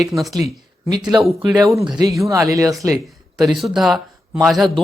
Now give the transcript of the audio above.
नसली, मी तिला उकिरड्याहून घरी घेऊन आलेले असले तरीसुद्धा माझ्या दोन.